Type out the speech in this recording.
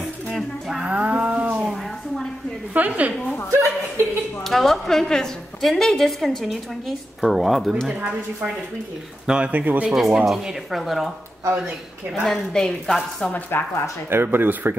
Wow. I also want to clear the Twinkies. I love Twinkies. Didn't they discontinue Twinkies? For a while, didn't they? How did you find a Twinkie? No, I think it was for a while. They discontinued it for a little. Oh, and they came back. And then they got so much backlash, I think. Everybody was freaking